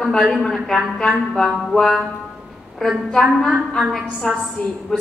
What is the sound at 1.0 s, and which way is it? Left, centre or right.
A woman's voice, centre.